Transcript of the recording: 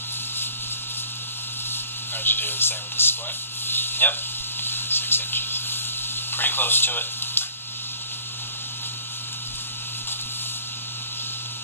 How'd you do the same with the splint? Yep. 6 inches. Pretty close to it.